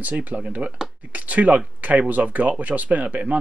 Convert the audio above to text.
C plug into it. The two lug cables I've got, which I've spent a bit of money.